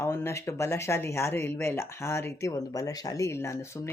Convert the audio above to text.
ಅವನಷ್ಟು ಬಲಶಾಲಿ ಯಾರೂ ಇಲ್ಲವೇ ಇಲ್ಲ. ಆ ರೀತಿ ಒಂದು ಬಲಶಾಲಿ ಇಲ್ಲಿ ನಾನು ಸುಮ್ಮನೆ.